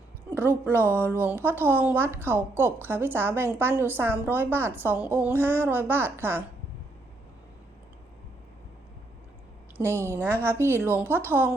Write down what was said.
รูปหล่อหลวงพ่อทองวัดเขากบค่ะพี่จ๋าแบ่งปันอยู่ 300 บาท 2 องค์ 500 บาทค่ะ นี่นะคะพี่หลวงพ่อทอง